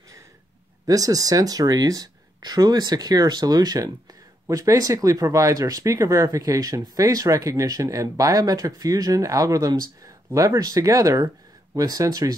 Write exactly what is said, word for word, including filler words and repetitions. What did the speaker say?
This is Sensoree's truly secure solution, which basically provides our speaker verification, face recognition, and biometric fusion algorithms leveraged together with Sensoree's